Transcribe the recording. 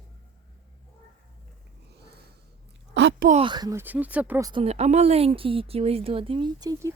А пахнуть, ну це просто не. А маленькі які ось, дивіться, які.